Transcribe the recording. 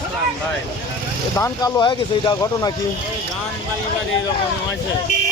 ধান কালো হয়ে গেছে, এটা ঘটনা কি? ধান বাড়ি বাড়ি এরকম হয়েছে।